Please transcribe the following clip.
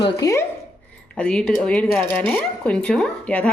అది వేడి కాగానే కొంచెం.